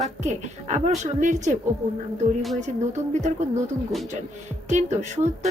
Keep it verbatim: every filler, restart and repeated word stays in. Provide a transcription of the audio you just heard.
বাক্যে আবারও সামনে এসেছে অপুর নাম। তৈরি হয়েছে নতুন বিতর্ক, নতুন গুঞ্জন। কিন্তু সত্য।